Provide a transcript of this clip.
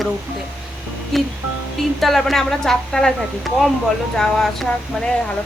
উঠতে। তিনতলা, মানে আমরা চারতলায় থাকি, কম বলো যাওয়া আসা, মানে হালত।